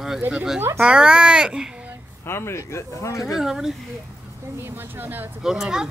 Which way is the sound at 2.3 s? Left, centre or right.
Left.